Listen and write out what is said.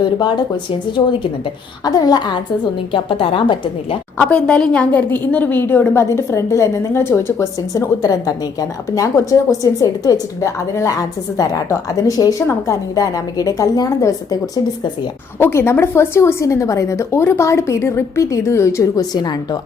ഒരുപാട് ക്വസ്റ്റ്യൻസ് ചോദിക്കുന്നുണ്ട്. അതിനുള്ള ആൻസേഴ്സ് ഒന്നും എനിക്ക് അപ്പം തരാൻ പറ്റുന്നില്ല. അപ്പോൾ എന്തായാലും ഞാൻ കരുതി ഇന്നൊരു വീഡിയോ ഇടുമ്പോൾ അതിന്റെ ഫ്രണ്ടിൽ തന്നെ നിങ്ങൾ ചോദിച്ച ക്വസ്റ്റ്യൻസിന് ഉത്തരം തന്നേക്കാണ്. അപ്പോൾ ഞാൻ കുറച്ച് ക്വസ്റ്റ്യൻസ് എടുത്തു വെച്ചിട്ടുണ്ട്, അതിനുള്ള ആൻസേഴ്സ് തരാം കേട്ടോ. അതിനുശേഷം നമുക്ക് അനിയുടെ അനാമികയുടെ കല്യാണ ദിവസത്തെക്കുറിച്ച് ഡിസ്കസ് ചെയ്യാം. ഓക്കെ, നമ്മുടെ ഫസ്റ്റ് ക്വസ്റ്റ്യൻ എന്ന് പറയുന്നത് ഒരുപാട് പേര് റിപ്പീറ്റ് ചെയ്ത് ചോദിച്ച ഒരു ക്വസ്റ്റ്യൻ ആണ് കേട്ടോ.